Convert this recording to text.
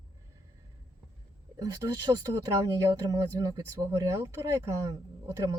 26 травня я отримала дзвінок від свого ріелтора, яка отримала.